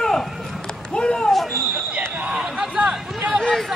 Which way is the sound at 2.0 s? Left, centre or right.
Right.